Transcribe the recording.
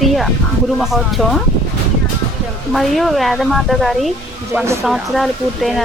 గురు మహోత్సవం మరియు వేదమాత గారి 100 సంవత్సరాలు పూర్తయిన.